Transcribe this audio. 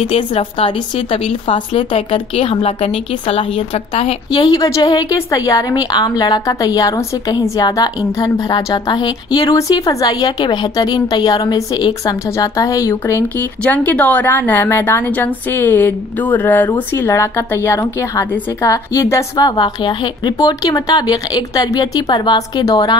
तेज रफ्तारी से तवील फासले तय करके हमला करने की सलाहियत रखता है। यही वजह है कि इस तैयारे में आम लड़ाका तैयारों से कहीं ज्यादा ईंधन भरा जाता है। ये रूसी फजाइया के बेहतरीन तैयारों में से एक समझा जाता है। यूक्रेन की जंग के दौरान मैदान जंग से दूर रूसी लड़ाका तैयारों के हादसे का ये 10वां वाकया है। रिपोर्ट के मुताबिक एक तरबियती परवाज के दौरान।